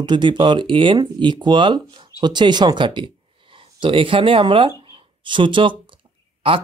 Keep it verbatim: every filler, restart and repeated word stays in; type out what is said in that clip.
To the power n equal হচ্ছে এই সংখ্যাটি। তো এখানে আমরা সূচক।